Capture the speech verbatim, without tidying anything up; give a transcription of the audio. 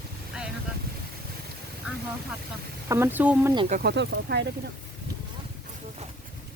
ไอ้นะก็ อ่ะโทรศัพท์ก่อน ถ้ามันซูมมันอย่างก็ขอโทษขออภัยด้วยพี่น้อง